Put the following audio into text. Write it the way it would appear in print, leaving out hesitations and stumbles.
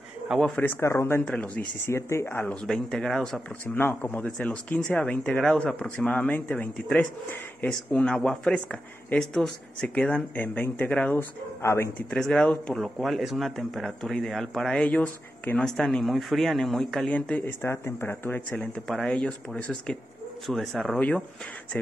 Agua fresca ronda entre los 17 a los 20 grados aproximadamente, no, como desde los 15 a 20 grados aproximadamente, 23 es un agua fresca. Estos se quedan en 20 grados a 23 grados, por lo cual es una temperatura ideal para ellos, que no está ni muy fría ni muy caliente, está a temperatura excelente para ellos. Por eso es que su desarrollo se